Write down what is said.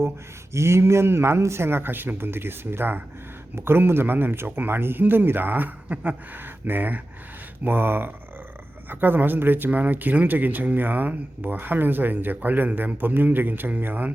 이면만 생각하시는 분들이 있습니다. 뭐 그런 분들 만나면 조금 많이 힘듭니다. 네. 뭐 아까도 말씀드렸지만 기능적인 측면, 뭐 하면서 이제 관련된 법령적인 측면,